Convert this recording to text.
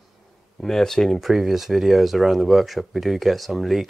You may have seen in previous videos around the workshop we do get some leaks.